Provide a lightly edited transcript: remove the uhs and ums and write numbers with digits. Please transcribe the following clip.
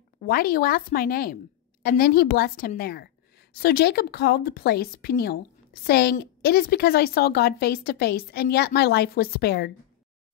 Why do you ask my name?" And then he blessed him there. So Jacob called the place Peniel, saying, "It is because I saw God face to face, and yet my life was spared."